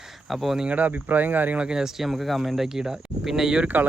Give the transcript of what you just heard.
അപ്പോൾ നിങ്ങളുടെ അഭിപ്രായം കാര്യങ്ങളൊക്കെ ജസ്റ്റ് നമുക്ക് കമന്റ് ആക്കി ഇടാം. പിന്നെ ഈ ഒരു കളർ.